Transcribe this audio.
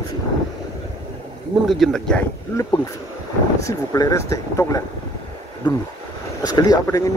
Fi mën nga jënd ak jaay, lépp nga fi. S'il vous plaît, restez, toog leen dund, parce que lii après ngeen.